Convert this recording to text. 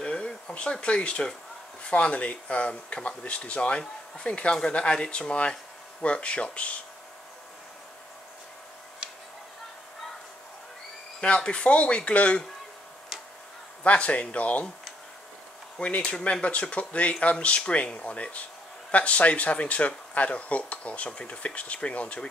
I'm so pleased to have finally come up with this design. I think I'm going to add it to my workshops. Now before we glue that end on, we need to remember to put the spring on it. That saves having to add a hook or something to fix the spring onto.